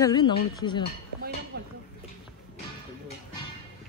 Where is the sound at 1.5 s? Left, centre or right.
Right.